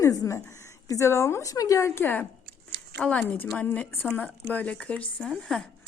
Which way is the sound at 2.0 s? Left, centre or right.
Left.